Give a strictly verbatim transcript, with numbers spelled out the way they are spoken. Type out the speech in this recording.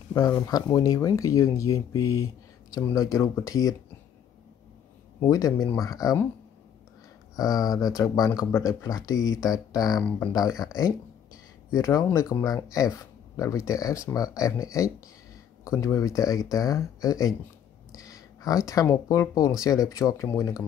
បាទលំហាត់មួយនេះវិញគឺយើងនិយាយពីចំណុចរូបធាតុមួយដែលមានម៉ាស់ M អឺដែលត្រូវបានកម្រិតឲ្យផ្លាស់ទីតែតាមបណ្ដោយ A X វារងនៅកម្លាំង F ដែល vector F ស្មើ F នៃ X គុណជាមួយ vector ឯកតា E X ហើយថាមពលប៉ូតង់ស្យែលដែលភ្ជាប់ជាមួយនឹង។